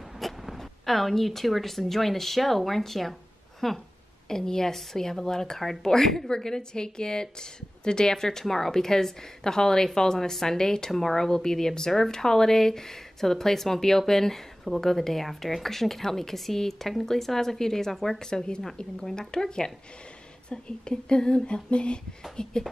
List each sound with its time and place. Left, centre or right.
0.2 s speech: centre
4.3 s speech: centre
21.6 s speech: left
22.4 s speech: left